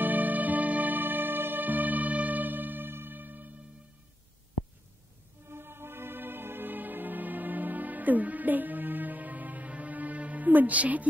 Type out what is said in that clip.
Từ đây mình sẽ